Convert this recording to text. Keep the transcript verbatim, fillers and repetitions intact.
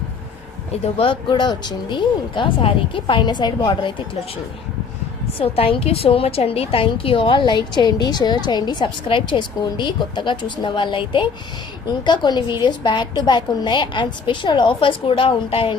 ఇది వర్క్ కూడా వచ్చింది. ఇంకా శారీకి పైన సైడ్ బార్డర్ అయితే ఇట్లా వచ్చింది. So thank you so much అండి. Thank you all. Like చేయండి, షేర్ చేయండి, సబ్స్క్రైబ్ చేసుకోండి కొత్తగా చూసిన వాళ్ళైతే. ఇంకా కొన్ని videos back to back ఉన్నాయి and special offers కూడా ఉంటాయండి.